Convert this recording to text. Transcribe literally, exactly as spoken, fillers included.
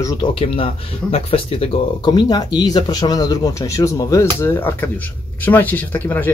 Rzut okiem na, mhm. na kwestię tego komina i zapraszamy na drugą część rozmowy z Arkadiuszem. Trzymajcie się w takim razie.